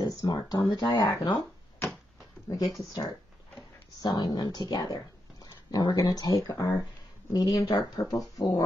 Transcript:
Marked on the diagonal. We get to start sewing them together. Now we're going to take our medium dark purple 4.